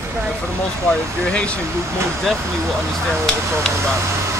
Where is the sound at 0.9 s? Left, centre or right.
Centre.